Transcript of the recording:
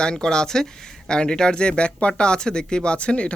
Design করা আছে। And এটার যে ব্যাকপার্টটা আছে দেখতেই পাচ্ছেন, এটা।